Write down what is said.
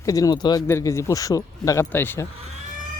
কেজির মতো, 1-1.5 কেজি পরশু ঢাকার এসে।